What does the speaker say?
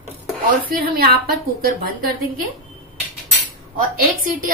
और फिर हम यहाँ पर कुकर बंद कर देंगे और एक सीटी।